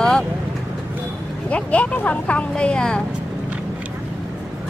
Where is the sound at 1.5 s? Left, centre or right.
Centre.